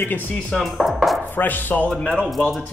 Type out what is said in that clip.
You can see some fresh solid metal welded to